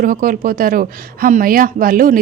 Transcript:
స్పృహ కోల్పోతారు. అమ్మయ్య, వాళ్ళు.